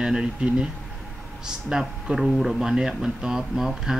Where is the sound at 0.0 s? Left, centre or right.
Centre.